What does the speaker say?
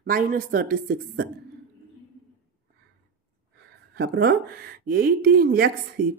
Minus 36. அப்புறம் 18x.